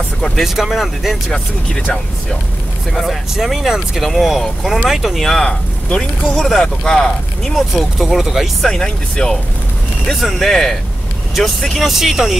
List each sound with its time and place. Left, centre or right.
0.4 s speech: centre
2.9 s speech: centre
5.4 s speech: centre
6.3 s speech: centre
8.6 s speech: centre